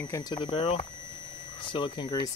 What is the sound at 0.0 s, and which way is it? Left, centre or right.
Speech, centre.